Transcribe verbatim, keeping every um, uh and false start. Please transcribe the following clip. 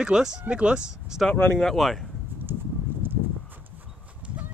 Nicholas, Nicholas, start running that way.